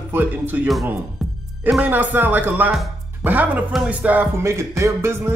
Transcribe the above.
Foot into your room. It may not sound like a lot, but having a friendly staff who make it their business